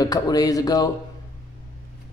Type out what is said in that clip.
A couple days ago.